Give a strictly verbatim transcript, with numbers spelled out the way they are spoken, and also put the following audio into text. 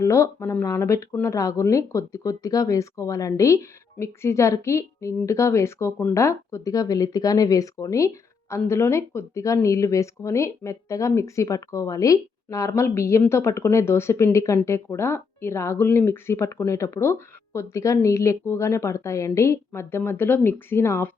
లో మనం నానబెట్టుకున్న రాగుల్ని కొద్ది కొద్దిగా వేసుకోవాలండి. మిక్సీ జార్కి నిండుగా వేసుకోకుండా కొద్దిగా వెలితిగానే వేసుకొని అందులోనే కొద్దిగా నీళ్లు వేసుకొని మెత్తగా మిక్సీ పట్టుకోవాలి. నార్మల్ బియ్యంతో పట్టుకునే దోశ పిండి కంటే కూడా ఈ రాగుల్ని మిక్సీ పట్టుకునేటప్పుడు కొద్దిగా నీళ్ళు ఎక్కువగానే పడతాయండి. మధ్య మధ్యలో మిక్సీని ఆఫ్.